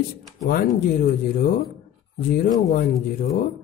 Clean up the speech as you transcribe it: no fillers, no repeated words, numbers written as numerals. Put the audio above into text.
100 010.